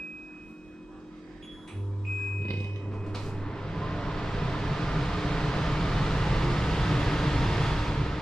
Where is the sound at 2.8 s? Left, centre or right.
Centre.